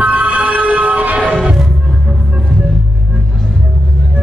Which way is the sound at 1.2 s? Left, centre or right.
Right.